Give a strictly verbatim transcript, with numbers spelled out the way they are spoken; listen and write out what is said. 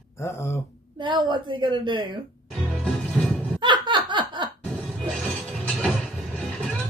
Uh-oh. Now what's he gonna do?